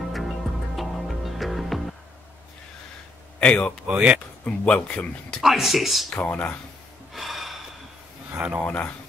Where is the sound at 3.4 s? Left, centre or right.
Left.